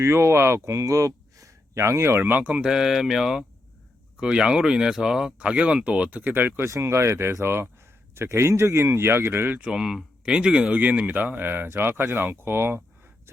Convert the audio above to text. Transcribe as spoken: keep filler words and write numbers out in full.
수요와 공급 양이 얼만큼 되며 그 양으로 인해서 가격은 또 어떻게 될 것인가에 대해서 제 개인적인 이야기를 좀, 개인적인 의견입니다. 예, 정확하진 않고.